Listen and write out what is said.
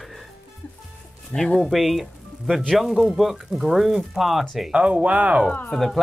You will be the Jungle Book Groove Party. Oh, wow. For the